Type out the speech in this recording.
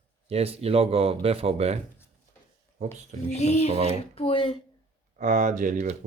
Jest i logo BVB. Ups, coś mi się tam schowało. Liverpool. A gdzie Liverpool?